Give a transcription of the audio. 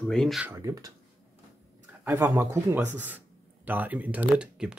Ranger gibt. Einfach mal gucken, was es da im Internet gibt.